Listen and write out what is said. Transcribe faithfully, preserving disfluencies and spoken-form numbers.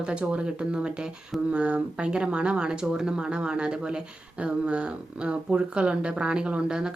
ചോറ് കിട്ടുന്നു, മറ്റേ ഭയങ്കര മണമാണ്, ചോറിന് മണമാണ്, അതേപോലെ പുഴുക്കളുണ്ട്, പ്രാണികളുണ്ട് എന്നൊക്കെ.